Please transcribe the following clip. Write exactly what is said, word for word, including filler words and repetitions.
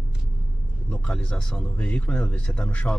Localização do veículo, né? Às vezes você tá no shopping.